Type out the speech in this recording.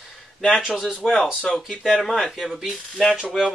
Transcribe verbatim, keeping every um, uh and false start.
Naturals as well. So keep that in mind. If you have a beef natural weld.